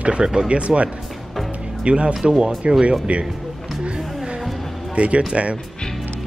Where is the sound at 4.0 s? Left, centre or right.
Centre.